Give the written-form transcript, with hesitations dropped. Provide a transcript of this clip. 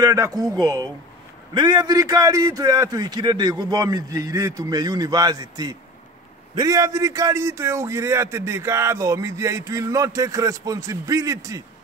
Ndĩrenda kuga ũũ, rĩrĩa thirikari itũ yatuĩkire ndĩgũthomithia airĩtu me university, rĩrĩa thirikari itũ yaugire atĩ ndĩkathomithia, it will not take responsibility.